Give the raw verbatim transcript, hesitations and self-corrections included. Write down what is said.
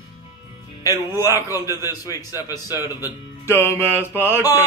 And welcome to this week's episode of the Dumbass Podcast.